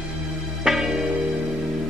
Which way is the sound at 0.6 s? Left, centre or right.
Centre.